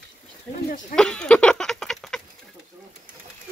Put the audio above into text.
Ich drehe.